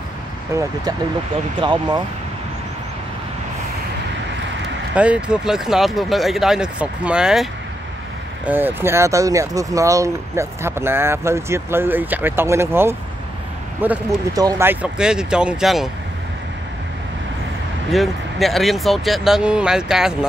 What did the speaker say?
ហ្នឹងហើយគេចាក់ដីលុបទៅពីក្រោមមកហើយធ្វើផ្លូវថ្នល់ធ្វើផ្លូវអីក៏ដោយនៅស្រុកខ្មែរផ្ញើទៅអ្នកធ្វើថ្នល់អ្នកស្ថាបនាផ្លូវជាតិផ្លូវអីចាក់បេតុងអីហ្នឹងផងមើលទៅក្បួនគេចងដែកស្រុកគេគឺចងអញ្ចឹងយើងអ្នករៀនសូត្រចេះដឹងម៉ៅការសំណ។